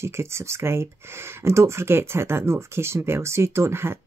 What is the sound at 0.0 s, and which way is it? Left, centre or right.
Speech, right.